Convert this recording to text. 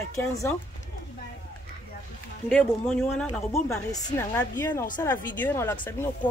15 ans nde bomoni wana. Nakobomba reçu na nga bien, nakosala video, nakolakisa bino.